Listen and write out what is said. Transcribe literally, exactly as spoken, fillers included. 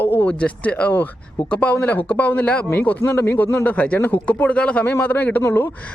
ഓ just ഓ hookup ആവുന്നില്ല, hookup ആവുന്നില്ല. മീൻ കൊത്തുന്നുണ്ട്, മീൻ കൊത്തുന്നുണ്ട്. സജിച്ചേട്ടന് hookup കൊടുക്കാനുള്ള സമയം മാത്രമേ കിട്ടുന്നുള്ളൂ.